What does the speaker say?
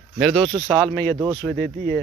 मेरे दोस्तों, साल में ये 2 सुए देती है।